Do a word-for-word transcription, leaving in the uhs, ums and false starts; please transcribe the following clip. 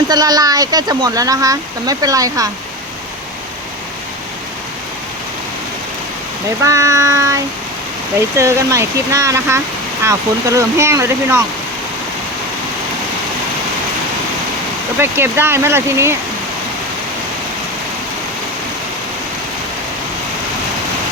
จะละลายใกล้จะหมดแล้วนะคะ แต่ไม่เป็นไรค่ะ บ๊ายบาย ไว้เจอกันใหม่คลิปหน้านะคะ อ้าวฝนก็เริ่มแห้งแล้วด้วยพี่น้อง จะไปเก็บได้ไหมล่ะทีนี้